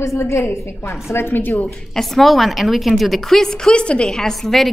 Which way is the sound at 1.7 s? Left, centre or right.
Centre.